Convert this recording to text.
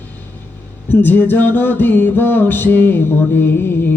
যে জন দিবসে মনে।